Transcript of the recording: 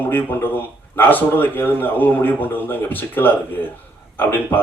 முடிவு பண்ணுறதும் நான் சொல்கிறத கேளுன்னு அவங்க முடிவு பண்ணுறதும் தான் இங்கே சிக்கலாக இருக்குது அப்படின்னு.